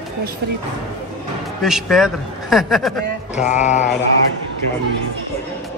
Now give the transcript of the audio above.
Peixe frito. Peixe pedra. É. Caraca, meu.